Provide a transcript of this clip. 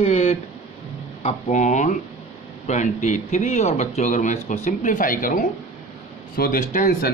8 upon 23। और बच्चों अगर मैं इसको सिंप्लीफाई करूं, so this tension.